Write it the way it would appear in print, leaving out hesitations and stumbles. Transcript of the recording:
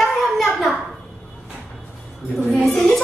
है हमने अपना, तुम्हें ऐसे नहीं।